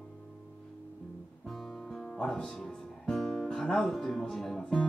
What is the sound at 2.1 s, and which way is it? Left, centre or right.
Music, centre.